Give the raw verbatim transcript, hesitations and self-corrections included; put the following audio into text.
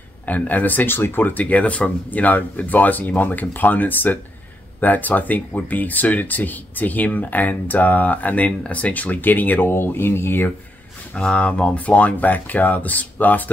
And, and essentially put it together from, you know, advising him on the components that that I think would be suited to, to him, and, uh, and then essentially getting it all in here. Um, I'm flying back uh, this after.